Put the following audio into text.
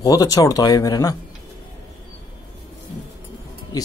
बहुत अच्छा उड़ता है ये मेरे ना।